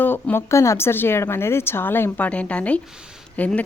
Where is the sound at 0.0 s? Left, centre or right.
Left.